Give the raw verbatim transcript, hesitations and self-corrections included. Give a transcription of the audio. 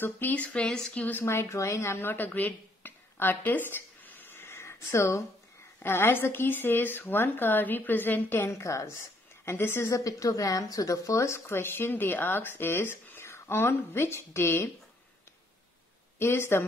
So please friends, excuse my drawing. I'm not a great artist. So uh, as the key says, one car represents ten cars. And this is a pictogram. So the first question they ask is, on which day is the